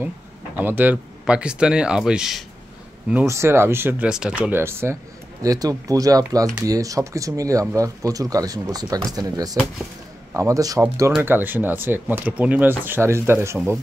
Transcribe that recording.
আমাদের পাকিস্তানি আবিশ নুরসের আবিশের ড্রেসটা চলে আসছে। যেহেতু পূজা প্লাস বিয়ে সব কিছু মিলে আমরা প্রচুর কালেকশন করছি পাকিস্তানি ড্রেসের। আমাদের সব ধরনের কালেকশন আছে, একমাত্র পূর্ণিমা শাড়ির দ্বারাই সম্ভব।